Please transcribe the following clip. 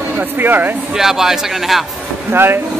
That's PR, right? Yeah, by a second and a half. Got it.